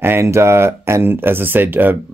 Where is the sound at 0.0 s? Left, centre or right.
Right.